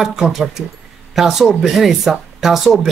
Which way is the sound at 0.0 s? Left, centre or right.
Centre.